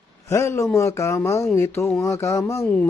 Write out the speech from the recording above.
Hello mga kamang, ito mga kamang.